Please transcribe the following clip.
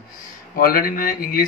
Already मैं English.